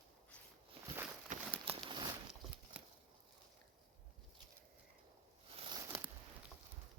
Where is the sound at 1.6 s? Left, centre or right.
Centre.